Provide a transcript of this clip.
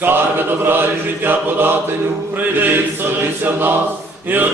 Скарбе добра і життя подателю, прийди і вселися в нас, і.